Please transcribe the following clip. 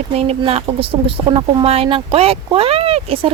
Na inip na ako. Gustong gusto ko na kumain ng kwek kwek. Isa.